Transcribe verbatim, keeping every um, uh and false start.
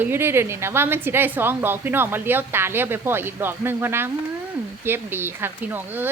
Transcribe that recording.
อยู่เด้เดี๋ยวนี้นะว่ามันสิได้สองดอกพี่น้องมาเลี้ยวตาเลี้ยวไปพ้ออีกดอกหนึ่งพะนะอืมเก็บดีค่ะพี่น้องเอ้ย